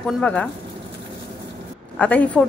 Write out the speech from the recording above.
बघा. आता ही फोडणी.